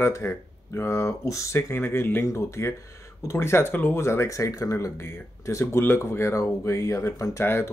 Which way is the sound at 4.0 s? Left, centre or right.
Left.